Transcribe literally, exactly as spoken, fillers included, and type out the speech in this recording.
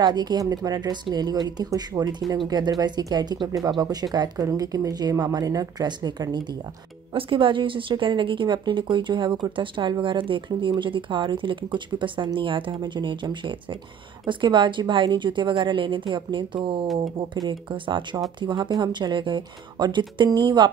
दी कि हमने तुम्हारा ड्रेस ले ली और इतनी खुश हो रही थी ना, क्योंकि अदरवाइज़ ये कह रही थी कि मैं अपने बाबा को शिकायत करूँगी कि मुझे मामा ने ना ड्रेस लेकर नहीं दिया। उसके बाद जो सिस्टर कहने लगी कि मैं अपने लिए कोई जो है वो कुर्ता स्टाइल वगैरह देख लूँ, ये मुझे दिखा रही थी, लेकिन कुछ भी पसंद नहीं आया था हमें जुनैद जमशेद से। उसके बाद जी भाई ने जूते वगैरह लेने थे अपने, तो वो फिर एक साथ शॉप थी वहाँ पे हम चले गए और जितनी।